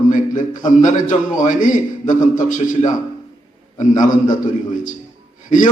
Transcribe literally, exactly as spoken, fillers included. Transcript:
মেকলের খানদানের জন্ম হয়নি যখন তক্ষশিলা আর নালন্দা তৈরি হয়েছে।